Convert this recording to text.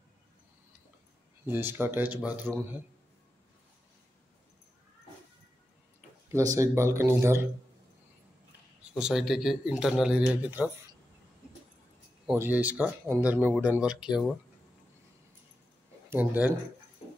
ये इसका attach bathroom है, प्लस एक बालकनी इधर सोसाइटी के इंटरनल एरिया की तरफ, और ये इसका अंदर में वुडन वर्क किया हुआ। And then.